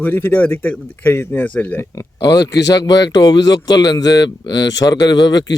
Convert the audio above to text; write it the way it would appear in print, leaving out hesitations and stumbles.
ঘুরে ফিরে ওই দিক থেকে খেয়ে নিয়ে চলে যায়। আমাদের কৃষক ভাই একটা অভিযোগ করলেন যে সরকারিভাবে।